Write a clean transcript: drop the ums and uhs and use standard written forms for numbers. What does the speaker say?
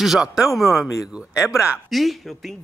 XJ, meu amigo, é brabo. E eu tenho